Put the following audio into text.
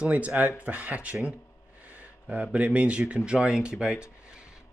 Still need to add it for hatching, but it means you can dry incubate.